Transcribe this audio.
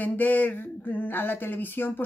Vender a la televisión, pues.